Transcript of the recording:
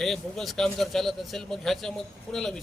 हे बोगस काम जर चालत असेल, मग ह्याच्या मग कुणाला?